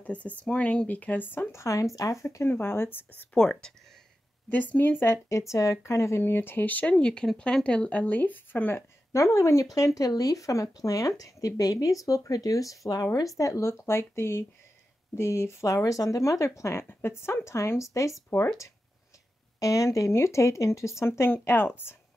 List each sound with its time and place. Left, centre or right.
0.0 s speech: left
1.5 s speech: left
2.5 s speech: left
3.3 s speech: centre
4.5 s speech: left
5.0 s speech: left
9.1 s speech: left
19.6 s speech: left